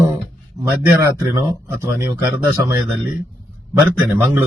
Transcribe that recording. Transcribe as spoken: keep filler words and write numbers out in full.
ಮಧ್ಯರಾತ್ರಿನೋ ಅಥವಾ ನೀವು ಕರೆದ ಸಮಯದಲ್ಲಿ ಬರ್ತೇನೆ ಮಂಗಳೂರು.